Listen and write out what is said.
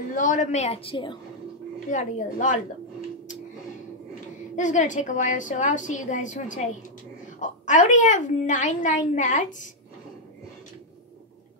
A lot of mats here. We gotta get a lot of them. This is gonna take a while, so I'll see you guys once I already have 9 mats.